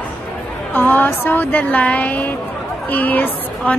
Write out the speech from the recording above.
Oh, so the light is on.